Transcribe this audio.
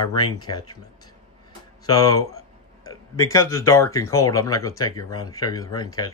Rain catchment. So because it's dark and cold, I'm not going to take you around and show you the rain catchment.